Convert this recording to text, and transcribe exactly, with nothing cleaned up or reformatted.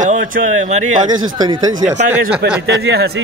Ocho Ave María. Pague sus penitencias. Que pague sus penitencias así.